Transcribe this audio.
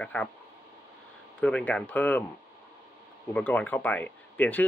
นะครับ เพื่อเป็นการเพิ่ม อุปกรณ์เข้าไป เปลี่ยนชื่อ